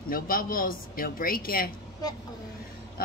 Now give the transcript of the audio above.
No bubbles. It'll break it. Uh-oh.